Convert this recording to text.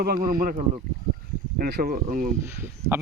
মনে করলো সব।